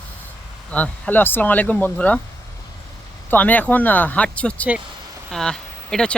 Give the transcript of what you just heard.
Hello, আসসালামু আলাইকুম বন্ধুরা। তো আমি এখন হাঁটছি হচ্ছে, এটা হচ্ছে।